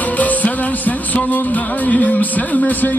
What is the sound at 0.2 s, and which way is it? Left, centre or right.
Music, left.